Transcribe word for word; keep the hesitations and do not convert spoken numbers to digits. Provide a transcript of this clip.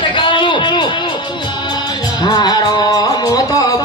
હારો હું તો.